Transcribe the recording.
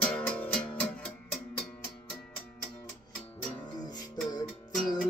Respect the